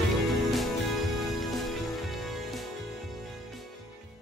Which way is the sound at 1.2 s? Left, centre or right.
Centre.